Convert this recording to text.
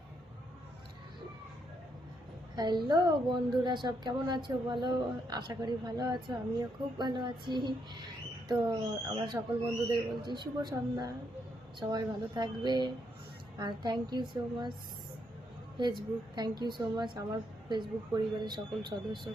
Hello বন্ধুরা, সব কেমন আছো বলো? আশা করি ভালো আছো, আমিও খুব ভালো আছি। তো আমার সকল বন্ধুদের বলছি শুভ সন্ধ্যা, সবাই ভালো থাকবে। আর thank you so much Facebook, thank you so much আমার ফেসবুক পরিবারের সকল সদস্য।